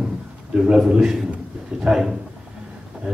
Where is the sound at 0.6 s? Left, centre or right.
Centre.